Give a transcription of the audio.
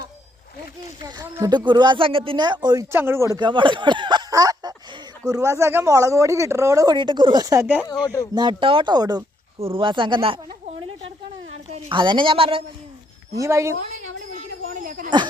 എന്നിട്ട് കുറുവാ സംഘത്തിന് ഒഴിച്ചങ്ങോട്ട് കൊടുക്കുക മുളക് പൊടി. കുറുവാ സംഘം മുളക് പൊടി കിട്ടണോട് കൂടിയിട്ട് കുറുവാ സംഘം നട്ടോട്ടം ഓടും. കുറുവാ സംഘം അതന്നെ ഞാൻ പറഞ്ഞു ഈ വഴി.